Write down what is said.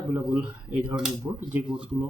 Available এই ধরনের board, যে বোর্ডগুলো।